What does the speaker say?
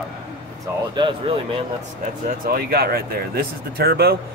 That's all it does, really, man. That's all you got right there. This is the turbo.